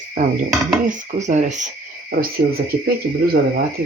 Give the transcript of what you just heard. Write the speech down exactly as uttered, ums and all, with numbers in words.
Ставлю в миску, зараз розсіл закипить і буду заливати.